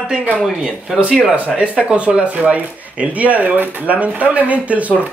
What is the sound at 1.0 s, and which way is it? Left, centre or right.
Speech, right.